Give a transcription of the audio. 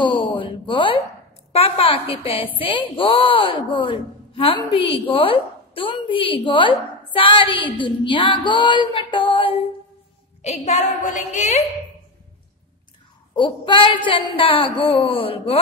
गोल गोल, पापा के पैसे गोल गोल, हम भी गोल तुम भी गोल, सारी दुनिया गोल मटोल। एक बार और बोलेंगे। ऊपर चंदा गोल गोल।